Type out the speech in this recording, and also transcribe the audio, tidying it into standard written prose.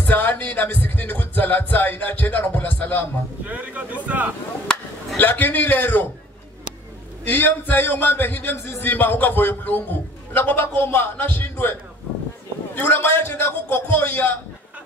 Makanisani na misikitini kudzala tsai na achenda anombola salama. Lakini rero, iye mutsa iyo mwambe hinde mzizima ukavoye Mulungu. Unakwamba koma, nashindwe. Yula mai achenda kukokoya.